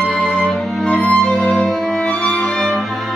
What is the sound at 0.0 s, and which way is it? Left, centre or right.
Music, centre.